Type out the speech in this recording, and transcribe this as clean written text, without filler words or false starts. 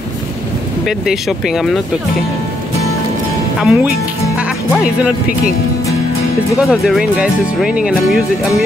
Birthday shopping, I'm not okay. I'm weak. Why is it not picking? It's because of the rain, guys. It's raining and I'm using.